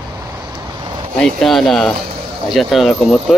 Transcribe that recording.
Ahí está allá está la locomotora.